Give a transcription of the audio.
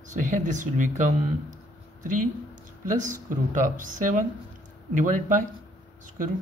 So here this will become 3 plus square root of 7 divided by square root.